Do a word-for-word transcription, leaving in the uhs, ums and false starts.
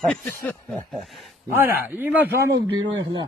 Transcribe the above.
არა, იმას ვამბობდი რომ ეხლა.